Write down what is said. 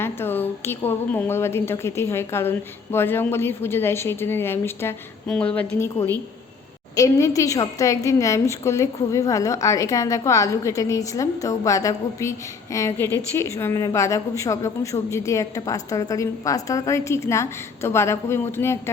তো কি করব, মঙ্গলবার দিনটা খেতেই হয়, কারণ বজরংবলীর পুজো দেয়, সেই জন্য নিরামিষটা মঙ্গলবার দিনই করি। এমনিতেই সপ্তাহে একদিন নিরামিষ করলে খুবই ভালো। আর এখানে দেখো আলু কেটে নিয়েছিলাম, তো বাঁধাকপি কেটেছি, মানে বাঁধাকপি সব রকম সবজি দিয়ে একটা পাঁচ তরকারি ঠিক না, তো বাঁধাকপির মতনই একটা।